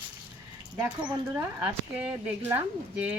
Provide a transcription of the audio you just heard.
দেখো বন্ধুরা, আজকে দেখলাম যে